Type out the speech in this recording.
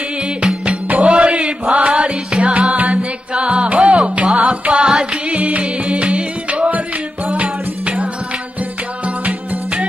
गोरी भारी शान का हो बाबा जी, गोरी भारी शान का।